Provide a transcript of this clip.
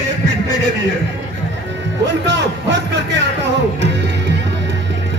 पीटने के लिए। उनका वध करके आता हूँ।